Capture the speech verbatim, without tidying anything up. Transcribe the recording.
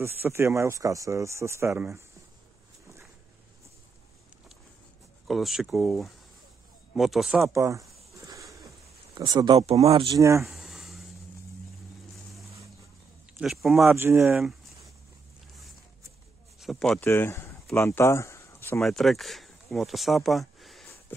Să fie mai uscat, să, să sferme. Acolo și cu motosapa, ca să dau pe margine. Deci pe margine se poate planta. O să mai trec cu motosapa.